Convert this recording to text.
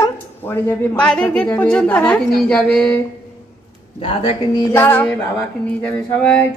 পরে যাবে, বাইরের গেট পর্যন্ত, দাদাকে নিয়ে যাবে, দাদাকে নিয়ে যাবে, বাবাকে নিয়ে যাবে, সবাই।